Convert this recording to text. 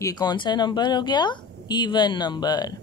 ये कौन सा नंबर हो गया? Even number.